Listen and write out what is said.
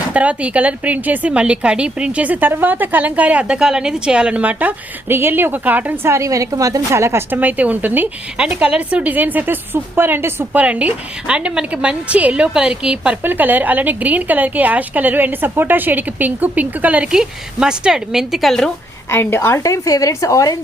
తర్వాత ఈ colour print చేసి, మళ్ళీ కడి ప్రింట్ చేసి, తర్వాత కలంకారీ అద్దకాలు అనేది చేయాలన్నమాట. రియల్లీ ఒక కాటన్ సారీ వెనక మాత్రం చాలా కష్టమైతే ఉంటుంది. And colours, designs అయితే సూపర్ అంటే సూపర్ అండి. అండ్ మనకి మంచి ఎల్లో కలర్కి పర్పుల్ కలర్, అలానే గ్రీన్ కలర్కి ash colour, and sapota షేడ్కి pink, pink కలర్కి మస్టర్డ్ మెంతి colour, and all time favourites orange.